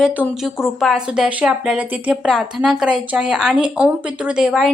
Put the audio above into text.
तुमची कृपा असू द्या अशी आपल्याला तिथे प्रार्थना करायची आहे. आणि ओम पितृदेवाय.